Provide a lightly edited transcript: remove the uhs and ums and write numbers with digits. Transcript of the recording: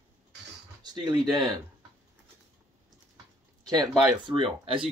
Steely Dan. Can't Buy a Thrill. As you